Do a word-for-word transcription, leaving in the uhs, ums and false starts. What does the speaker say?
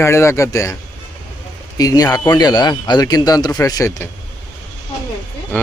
ಹಳೇದಾಕತ್ತೆ. ಈಗ ನೀ ಹಾಕೊಂಡಿಯಲ್ಲ, ಅದಕ್ಕಿಂತ ಅಂತೂ ಫ್ರೆಶ್ ಐತೆ. ಹಂಗೈತಿ.